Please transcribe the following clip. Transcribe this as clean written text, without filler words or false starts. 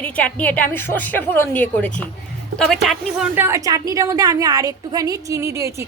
চাটনি এটা আমি সর্ষে ফোড়ন দিয়ে করেছি, তবে চাটনিটার মধ্যে আমি আর একটুখানি চিনি দিয়েছি।